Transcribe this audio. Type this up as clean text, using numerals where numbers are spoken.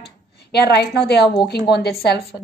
Yeah, right now they are working on their self.